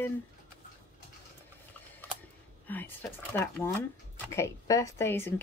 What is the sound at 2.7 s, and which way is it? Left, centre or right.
Speech, centre.